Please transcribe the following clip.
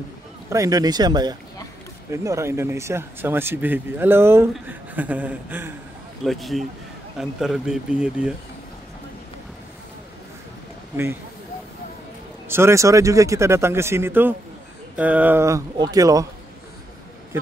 Orang Indonesia, Mbak ya? Iya. Ini orang Indonesia sama si baby. Halo. Lagi antar babynya dia. Nih. Sore-sore juga kita datang ke sini tuh oke loh.